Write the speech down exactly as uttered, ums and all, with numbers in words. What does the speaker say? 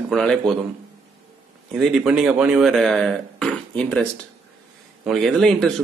பண்ணாலே போதும். இது depending upon your interest. உங்களுக்கு எதில் இன்ட்ரெஸ்ட்.